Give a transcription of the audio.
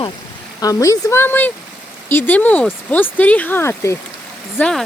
А ми з вами ідемо спостерігати за